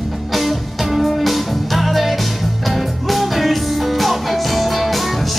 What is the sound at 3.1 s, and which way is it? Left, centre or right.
Music, centre.